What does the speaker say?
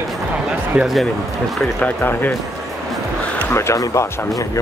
You guys getting, it's pretty packed out here. But Johnny Bosch, I'm here.